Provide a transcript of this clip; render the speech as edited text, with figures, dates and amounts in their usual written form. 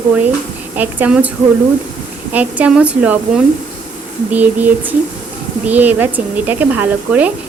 করে 1 চামচ হলুদ, 1 চামচ লবণ দিয়ে দিয়েছি। দিয়ে এবার চিংড়িটাকে ভালো করে।